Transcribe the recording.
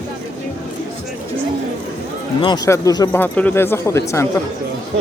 Ну, ще дуже багато людей заходить в центр.